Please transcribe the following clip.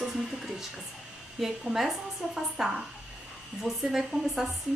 Muito críticas. E aí começam a se afastar, você vai começar a se